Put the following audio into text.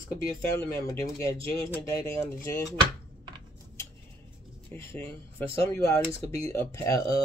This could be a family member. Then we got Judgment Day. They under judgment. You see, for some of you all, this could be a